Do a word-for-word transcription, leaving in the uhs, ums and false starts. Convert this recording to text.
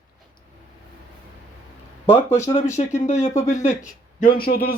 Bak, başarılı bir şekilde yapabildik. Görmüş olduğunuz.